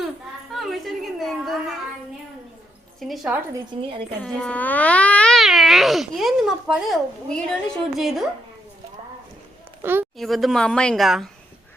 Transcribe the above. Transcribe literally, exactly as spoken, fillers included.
Machine కింద ఎంత ఉంది? చిన్ని షార్ట్ అది, చిన్ని అది కట్ చేసి. ఏంది మా పని? వీడియోని షూట్ చేయదు. ఈ పొద్దు మా అమ్మ ఇంకా.